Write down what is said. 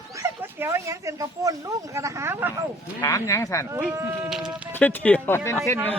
ก๋วยเตี๋ยวอิหยังเส้นกระปุ้นลุงกระหาเว้า ถามหยังสัน ก๋วยเตี๋ยว มันเป็นเส้น